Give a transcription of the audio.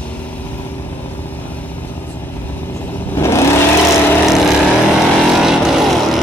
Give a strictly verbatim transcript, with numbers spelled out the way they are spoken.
(no speech)